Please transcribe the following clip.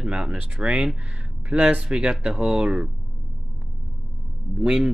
Mountainous terrain. Plus, we got the whole wind.